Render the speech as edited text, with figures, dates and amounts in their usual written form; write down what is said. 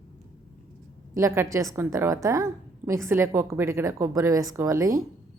ఇలా కట్ చేసుకున్న తర్వాత మిక్సీలోకి ఒక పిడికెడు కొబ్బరి వేసుకోవాలి.